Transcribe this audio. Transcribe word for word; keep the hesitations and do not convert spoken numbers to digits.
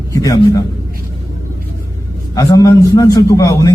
기대합니다. 아산만 순환철도가 운행